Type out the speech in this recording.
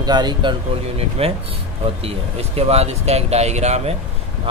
जानकारी control unit में होती है। इसके बाद इसका एक डायग्राम है।